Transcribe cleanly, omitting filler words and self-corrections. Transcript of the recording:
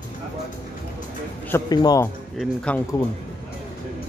Shopping mall in Cancun.